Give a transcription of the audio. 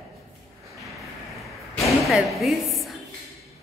Look at this.